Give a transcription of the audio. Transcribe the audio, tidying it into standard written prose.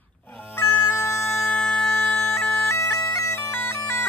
(no speech)